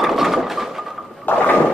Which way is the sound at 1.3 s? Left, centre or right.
Left.